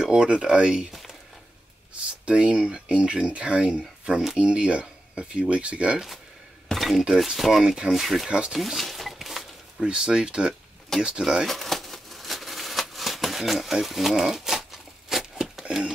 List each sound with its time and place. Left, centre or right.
0.0 s speech: centre
2.2 s speech: centre
4.2 s speech: centre
4.5 s speech: right
6.7 s speech: centre
8.3 s speech: centre
8.5 s a sound: centre
9.8 s speech: centre
11.4 s a sound: centre